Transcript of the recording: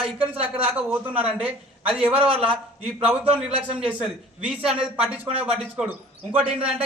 ఇక్కడ నుంచి అక్కడ దాకా పోతున్నారంటే అది ఎవరి వల్ల? ఈ ప్రభుత్వం నిర్లక్ష్యం చేస్తుంది. వీసీ అనేది పట్టించుకోడు. ఇంకోటి ఏంటంటే.